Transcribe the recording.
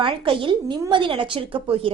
வாழ்க்கையில் நிம்மதி நிலைச்சிருக்க போகிறது.